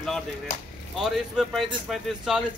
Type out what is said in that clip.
लाट देख रहे हैं और इसमें 35 35 40।